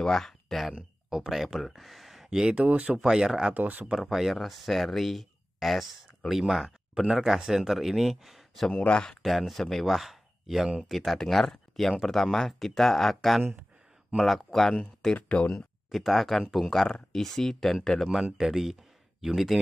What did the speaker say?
Mewah dan operable, yaitu Supfire atau Superfire seri S5. Benarkah senter ini semurah dan semewah yang kita dengar? Yang pertama, kita akan melakukan teardown. Kita akan bongkar isi dan daleman dari unit ini.